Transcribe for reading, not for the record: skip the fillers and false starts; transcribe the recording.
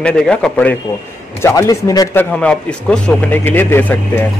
देगा कपड़े को। 40 मिनट तक हम आप इसको सोखने के लिए दे सकते हैं।